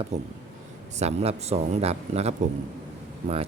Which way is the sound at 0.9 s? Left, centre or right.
Right.